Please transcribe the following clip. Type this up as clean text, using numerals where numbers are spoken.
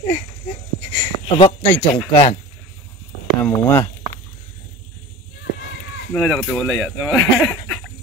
Abak kai chongkan. Amua. Nang jak tu la ya.